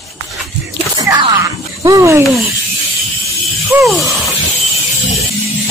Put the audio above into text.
Oh my God. Whew.